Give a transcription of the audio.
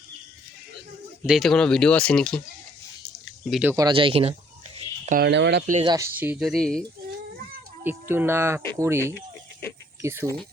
দেখতে কোনো ভিডিও আছে নাকি, ভিডিও করা যায় কিনা। কারণ আমরা প্লেস আসছি, যদি একটু না করি কিছু।